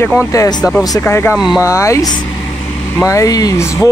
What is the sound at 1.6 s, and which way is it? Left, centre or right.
Speech, left.